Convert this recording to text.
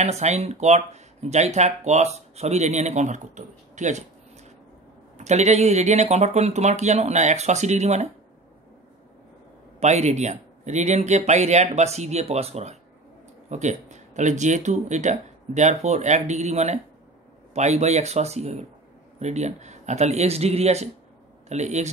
Sign, কট যাই থাক, কস সবই রেডিয়ানে কনভার্ট করতে হবে, ঠিক আছে? তাহলে এটা যদি রেডিয়ানে কনভার্ট করেন, তোমার কি জানো না, 180 ডিগ্রি মানে পাই রেডিয়ান। রেডিয়ানকে পাই র্যাড বা সি দিয়ে প্রকাশ করা হয়, ওকে? তাহলে যেহেতু এটা, দেওয়ার পর 1 ডিগ্রি মানে পাই বাই 180 হয়ে গেল রেডিয়ান। আর তাহলে এক্স ডিগ্রি আছে, তাহলে এক্স।